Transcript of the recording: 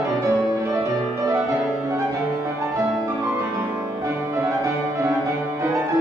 (no speech)